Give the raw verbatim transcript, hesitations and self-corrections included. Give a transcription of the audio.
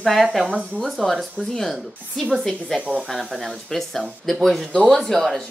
Vai até umas duas horas cozinhando. Se você quiser colocar na panela de pressão, depois de doze horas de